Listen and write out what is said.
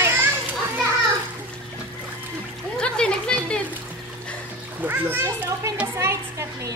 Kathleen, excited. Just open the sides, Kathleen.